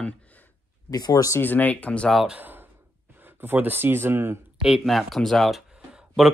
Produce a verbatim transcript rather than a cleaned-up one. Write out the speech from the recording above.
Before season eight comes out. Before the season eight map comes out. But